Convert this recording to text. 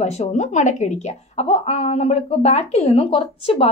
വശം ഒന്ന് മടക്കി അടിക്കുക. അപ്പോൾ നമ്മൾക്ക് ബാക്കിൽ നിന്നും കുറച്ച്